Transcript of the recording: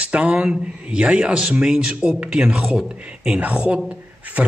Staan jy as mens op teen God en God.